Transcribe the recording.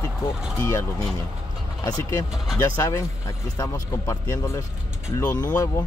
Y aluminio. Así que ya saben, aquí estamos compartiéndoles lo nuevo.